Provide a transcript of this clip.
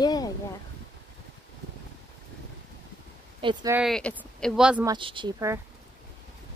Yeah. It was much cheaper.